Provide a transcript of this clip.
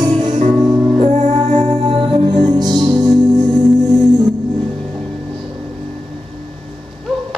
I really should.